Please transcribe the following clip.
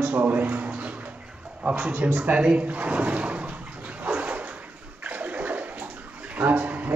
Slowly. Oxygen steady. At